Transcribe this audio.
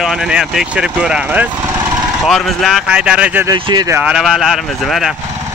Jarayonini ham tekshirib ko'ramiz. Tormozlar qay darajada ushlaydi aravalarimizni mana.